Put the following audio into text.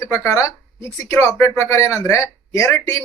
ಪ್ರಕಾರ, ಈಗ ಸಿಕ್ಕಿರೋ ಅಪ್ಡೇಟ್ ಪ್ರಕಾರ ಏನಂದ್ರೆ, ಎರಡು ಟೀಮ್.